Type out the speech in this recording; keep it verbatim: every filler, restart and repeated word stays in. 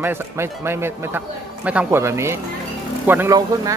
ไม่ไม่ไม่ไม่ไม่ทำไม่ทำขวดแบบนี้ ขวดหนึ่งโลครึ่งนะ